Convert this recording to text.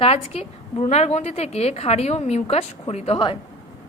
কাজ কি? ব্রুনার গ্রন্থি থেকে ক্ষারীয় মিউকাস খরিত হয়।